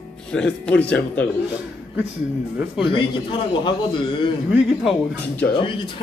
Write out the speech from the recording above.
레스폴이 잘못한 건가? 그치, 레스폴이. 유이기타라고 하거든. 유이기타 오늘. 진짜요? 유이기타.